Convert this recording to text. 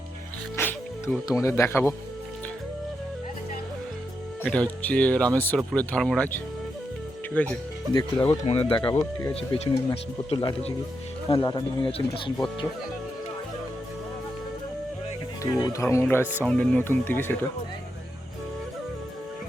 তো তোমাদের দেখাবো। এটা হচ্ছে রামেশ্বরপুরের ধর্মরাজ, ঠিক আছে? দেখতে থাকো, তোমাদের দেখাবো, ঠিক আছে? পেছনে মেশিনপত্র লাটিয়েছে কি? হ্যাঁ, লাটানো হয়ে গেছে মেশিনপত্র। তো ধর্মরাজ সাউন্ডের নতুন 30 এটা।